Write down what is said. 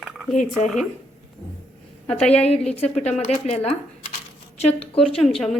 घ्यायचं आहे. आता या इडलीच्या पिठामध्ये आपल्याला चतकोर चमचा.